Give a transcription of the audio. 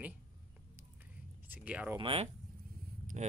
Ini segi aroma.